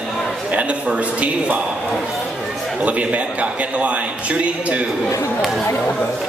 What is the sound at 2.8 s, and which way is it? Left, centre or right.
A man's voice, right.